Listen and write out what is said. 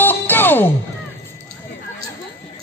Go!